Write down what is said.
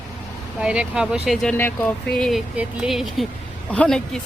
বাইরে খাবো সেই জন্য কফি, কেটলি, অনেক কিছু।